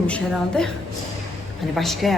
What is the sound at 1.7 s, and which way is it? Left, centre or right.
Speech, centre.